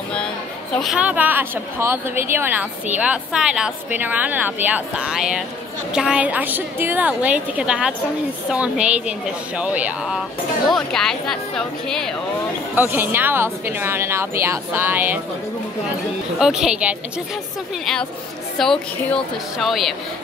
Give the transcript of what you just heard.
So how about I should pause the video and I'll see you outside. I'll spin around and I'll be outside. Guys, I should do that later because I had something so amazing to show y'all. Look guys, that's so cool. Okay, now I'll spin around and I'll be outside. Okay guys, I just have something else so cool to show you.